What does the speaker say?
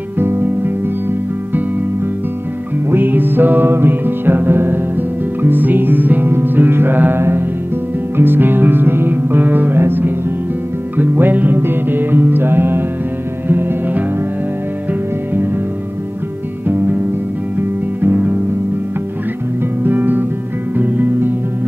We saw each other ceasing to try. Excuse me for asking, but when did it die?